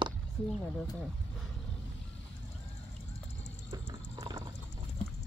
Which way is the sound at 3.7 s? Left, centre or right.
Centre.